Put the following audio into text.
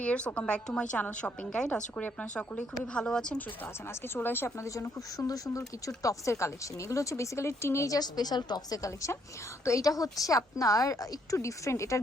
Welcome back to my channel Shopping Guide. আশা করি আপনারা সকলেই খুবই ভালো আছেন, সুস্থ আছেন। আজকে চলে আসি আপনাদের জন্য খুব সুন্দর সুন্দর কিছু টপসের কালেকশন। এগুলো হচ্ছে basically teenager special টপসের collection. তো এটা হচ্ছে আপনার একটু ডিফারেন্ট, এটার।